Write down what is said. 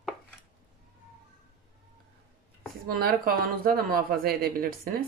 Siz bunları kavanozda da muhafaza edebilirsiniz.